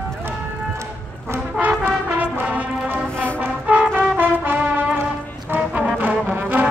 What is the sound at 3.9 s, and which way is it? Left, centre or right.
Brass instrument, right.